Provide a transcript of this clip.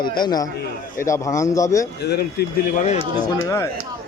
তাই না? এটা ভাঙান যাবে। এদের টিপ দিলে পারে যদি খুলে যায়।